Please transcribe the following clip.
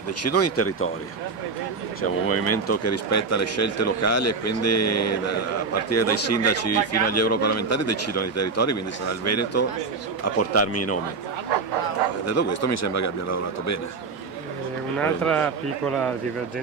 Decidono i territori. Siamo un movimento che rispetta le scelte locali e quindi a partire dai sindaci fino agli europarlamentari decidono i territori, quindi sarà il Veneto a portarmi i nomi. Detto questo, mi sembra che abbia lavorato bene. Un'altra piccola divergenza.